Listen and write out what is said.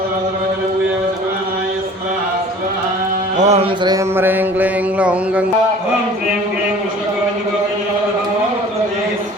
ఓం శ్రీం హ్రీం క్లీం గ్లౌం గం. ఓం శ్రీం క్లీం కృష్ణ గోవింద గోవింద.